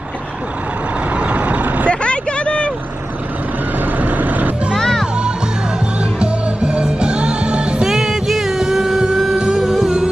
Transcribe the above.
Say hi, Gunner! No. See you.